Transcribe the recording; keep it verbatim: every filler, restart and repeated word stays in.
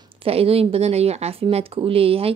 Faa-iidooyin badan ayuu caafimaadka u leeyahay.